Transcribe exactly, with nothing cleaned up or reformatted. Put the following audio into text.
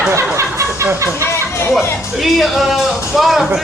Вот. И э, пара.